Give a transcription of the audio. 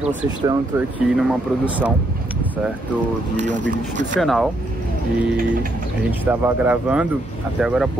Vocês estão? Tô aqui numa produção, certo? De um vídeo institucional e a gente estava gravando até agora há pouco.